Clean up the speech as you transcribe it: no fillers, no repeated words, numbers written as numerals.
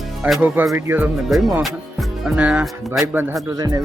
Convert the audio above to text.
I hope આ video તમને ગમ્યો હશે અને ભાઈબંધ હતું થઈને.